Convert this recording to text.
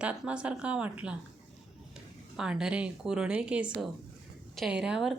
प्रेतात्म्यासारखा वाटला. पांढरे कुरळे केस, चेहऱ्यावर.